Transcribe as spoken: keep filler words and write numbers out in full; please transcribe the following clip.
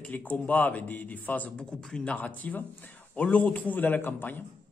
Les combats avec des, des phases beaucoup plus narratives. On le retrouve dans la campagne.